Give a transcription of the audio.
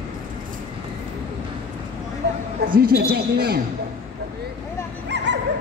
Di chuyển chậm đi nào.